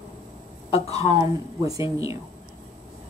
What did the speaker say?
A calm within you.